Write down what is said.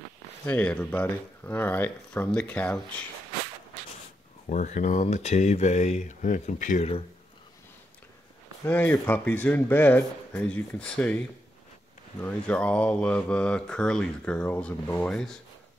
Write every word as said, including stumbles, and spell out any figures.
Hey everybody. All right, from the couch, working on the T V and computer. Now your puppies are in bed, as you can see. Now, these are all of uh, Curly's girls and boys.